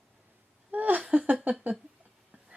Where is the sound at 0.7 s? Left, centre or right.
Right.